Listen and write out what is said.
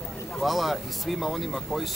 Hvala i svima onima koji su